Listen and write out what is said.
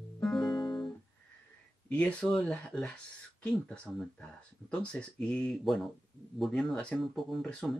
Y eso las quintas aumentadas. Entonces, y bueno, volviendo, haciendo un poco un resumen.